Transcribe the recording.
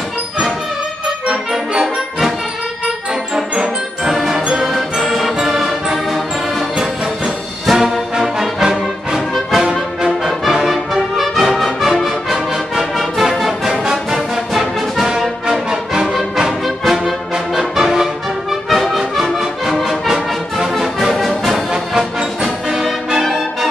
(no speech)